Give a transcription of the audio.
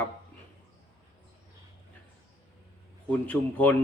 คุณชุมพล